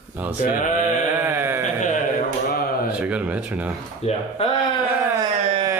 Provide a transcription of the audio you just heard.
Oh, see. Hey, all right. Should we go to Metro now? Yeah. Hey!